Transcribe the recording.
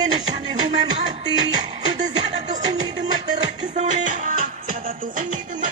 निशाने हूँ मैं मारती, खुद ज्यादा तू उम्मीद मत रख सोने, ज्यादा तू उम्मीद मत।